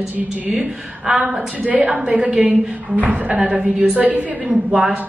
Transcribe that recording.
You do. Today I'm back again with another video. So if you haven't watched